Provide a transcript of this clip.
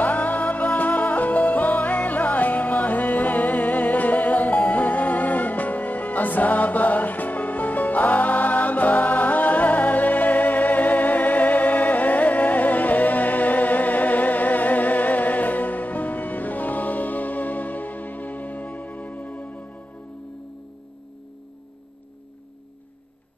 אבא, בוא אליי מהר. אז אבא, אבא.